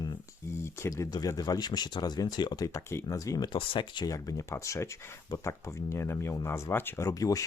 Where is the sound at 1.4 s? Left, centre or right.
Left.